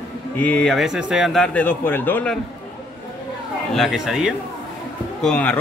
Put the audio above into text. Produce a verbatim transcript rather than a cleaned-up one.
Y a veces se andar de dos por el dólar la quesadilla con arroz.